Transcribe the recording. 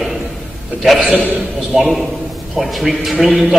The deficit was $1.3 trillion.